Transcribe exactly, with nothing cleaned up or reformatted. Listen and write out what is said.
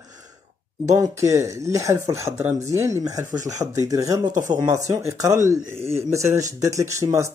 Donc اللي حالفو الحظ راه مزيان، اللي ما حالفوش الحظ يدير غير l'auto-formation، يقرا. مثلا شدات لك شي.